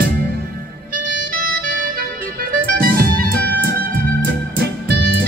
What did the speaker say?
(no speech)